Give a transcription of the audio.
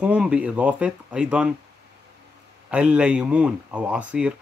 قوم بإضافة أيضا الليمون أو عصير.